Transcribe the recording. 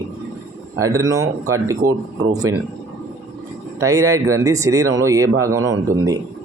అడ్రినోకార్టికోట్రోపిన్. Thyroid గ్రంథి శరీరంలో ఏ భాగంలో ఉంటుంది?